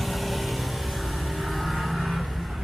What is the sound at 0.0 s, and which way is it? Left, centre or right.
Vehicle, centre.